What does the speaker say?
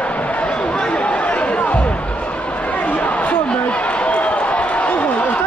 Forward. Ukoll.